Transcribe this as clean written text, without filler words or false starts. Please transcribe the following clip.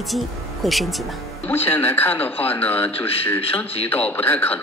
机会升级吗？目前来看的话呢，就是升级倒不太可能。